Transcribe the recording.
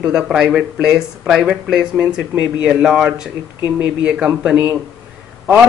To the private place. Private place means it may be a lodge, it may be a company, or